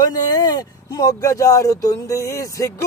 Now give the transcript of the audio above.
మొగ్గ జారుతుంది సిగ్గు.